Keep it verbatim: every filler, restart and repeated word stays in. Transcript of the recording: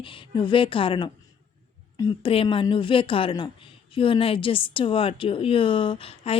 నువ్వే కారణం ప్రేమ, నువ్వే కారణం. You know just what you you I.